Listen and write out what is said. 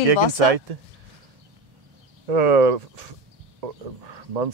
Gegenseite. Man